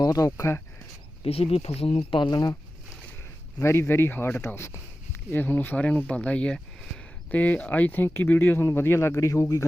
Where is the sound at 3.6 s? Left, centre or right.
Left.